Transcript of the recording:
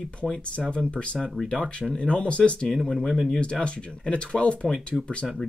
0.7% reduction in homocysteine when women used estrogen, and a 12.2%